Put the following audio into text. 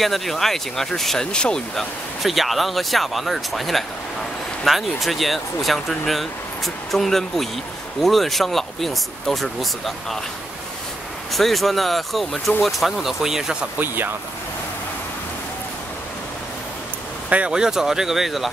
间的这种爱情啊，是神授予的，是亚当和夏娃那儿传下来的啊。男女之间互相忠贞不移，无论生老病死都是如此的啊。所以说呢，和我们中国传统的婚姻是很不一样的。哎呀，我又走到这个位置了。